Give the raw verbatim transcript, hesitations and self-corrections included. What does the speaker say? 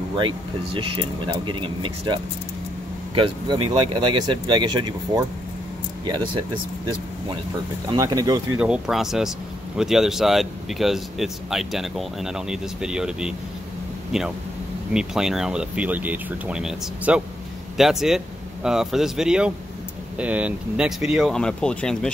Right position without getting them mixed up. Because I mean, like like I said, like I showed you before, yeah, this this this one is perfect. I'm not gonna go through the whole process with the other side because it's identical, and I don't need this video to be, you know, me playing around with a feeler gauge for twenty minutes. So that's it uh, for this video. And next video, I'm gonna pull the transmission.